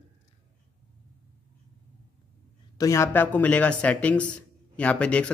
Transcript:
तो यहाँ पे आपको मिलेगा सेटिंग्स, यहाँ पे देख सकते।